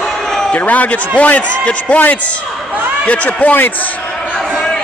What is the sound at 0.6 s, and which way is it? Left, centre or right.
A man's voice, left.